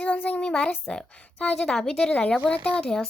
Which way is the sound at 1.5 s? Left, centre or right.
Centre.